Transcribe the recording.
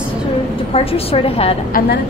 Departure straight ahead, and then.